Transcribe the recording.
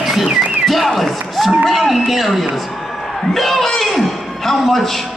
Texas, Dallas, surrounding areas, knowing how much